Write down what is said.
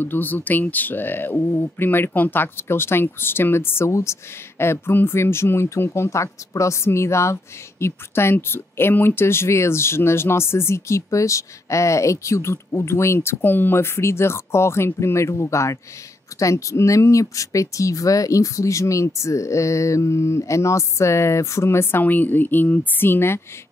Dos utentes, o primeiro contacto que eles têm com o sistema de saúde. Promovemos muito um contacto de proximidade e, portanto, é muitas vezes nas nossas equipas é que o doente com uma ferida recorre em primeiro lugar. Portanto, na minha perspectiva, infelizmente, a nossa formação em medicina